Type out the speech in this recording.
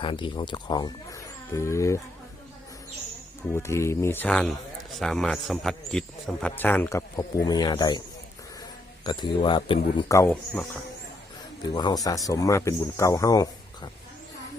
ถานที่ของเจ้าของ หรือ ผู้ที่มีฌานสามารถสัมผัสจิตสัมผัสฌานกับพ่อปู่แม่ย่าได้ ก็ถือว่าเป็นบุญเก่าเนาะครับ ถือว่าเฮาสะสมมาเป็นบุญเก่าเฮาครับ